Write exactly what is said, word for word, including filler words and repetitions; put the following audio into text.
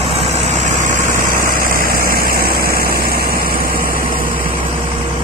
(no speech)